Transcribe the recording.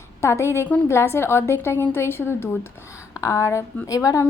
তাতেই দেখুন গ্লাসের অর্ধেকটা কিন্তু এই শুধু দুধ। আর এবার আমি